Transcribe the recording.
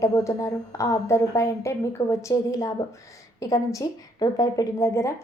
పెట్టబోతున్నారు. ఆ అర్ధ రూపాయి అంటే మీకు వచ్చేది లాభం. ఇక నుంచి రూపాయి పెట్టిన దగ్గర.